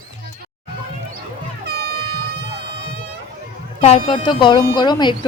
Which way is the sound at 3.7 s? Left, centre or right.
Left.